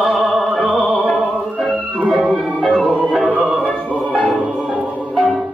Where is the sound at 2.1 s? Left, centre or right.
Centre.